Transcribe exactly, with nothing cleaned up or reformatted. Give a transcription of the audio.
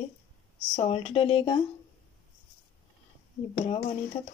Salt डलेगा, ये भरा हुआ नहीं था।